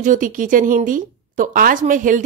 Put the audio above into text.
Jyoti kitchen Hindi. तो आज मैं हेल्दी